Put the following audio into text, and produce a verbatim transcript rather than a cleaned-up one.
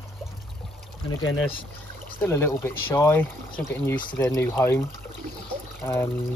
And again, they're still a little bit shy, still getting used to their new home. Um,